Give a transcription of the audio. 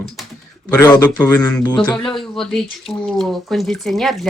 Порядок повинен бути. Добавляю водичку, кондиціонер для.